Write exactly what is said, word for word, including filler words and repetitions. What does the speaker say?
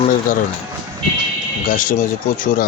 আমের কারণে গাছটির মাঝে প্রচুর।